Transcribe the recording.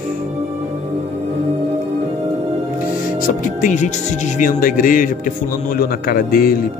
Sabe por que tem gente se desviando da igreja? Porque fulano não olhou na cara dele,